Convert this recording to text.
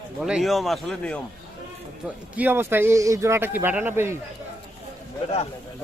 বলে। নিয়ম, আসলে নিয়ম। তো কি অবস্থা? এই জোড়াটা কি বেটা না বেরি?